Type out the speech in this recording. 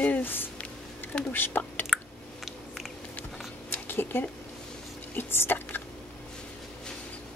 Is a little spot. I can't get it. It's stuck.